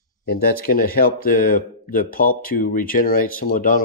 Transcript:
And that's going to help the pulp to regenerate. Samodana